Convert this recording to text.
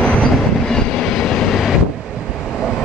(no speech)